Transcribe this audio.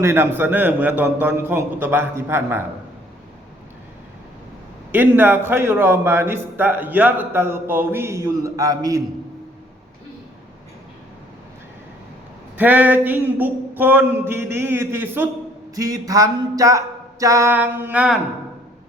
ได้นำเสนอเมื่อตอนต้นของคุตบะห์ที่ผ่านมา อินนะค็อยรอมานิสตะยัรตัลกอวียุลอามีน แท้จริงบุคคลที่ดีที่สุดที่ท่านจะจ้างงาน